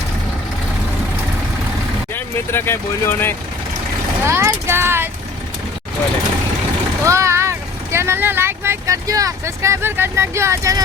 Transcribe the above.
કેમ મિત્ર, કઈ બોલ્યો નહીં? બસ ગાઈસ. બોલે. તો આ ચેનલને લાઈક વાઈક કરજો, સબસ્ક્રાઇબર કરી નાખજો આ ચેનલ.